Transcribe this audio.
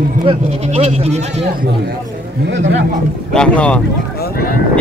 Narx-navo.